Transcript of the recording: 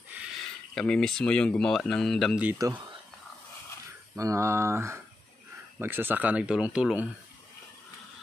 Kami mismo yung gumawa ng dam dito. Mga magsasaka nagtulong-tulong.